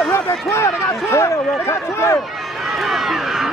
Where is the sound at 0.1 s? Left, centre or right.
Left.